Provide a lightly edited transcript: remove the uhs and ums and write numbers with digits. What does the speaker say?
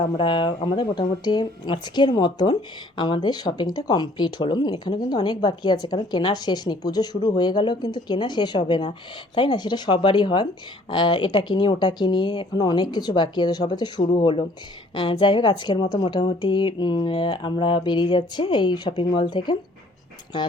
আমাদের মোটামুটি আজকের মতন আমাদের শপিংটা কমপ্লিট হলো। এখানে কিন্তু অনেক বাকি আছে, কারণ কেনার শেষ নেই। পুজো শুরু হয়ে গেল কিন্তু কেনা শেষ হবে না, তাই না? সেটা সবারই হয়। এটা কিনি ওটা কিনি, এখনও অনেক কিছু বাকি আছে, সবে তো শুরু হলো। যাই হোক, আজকের মতো মোটামুটি আমরা বেরিয়ে যাচ্ছি এই শপিং মল থেকে।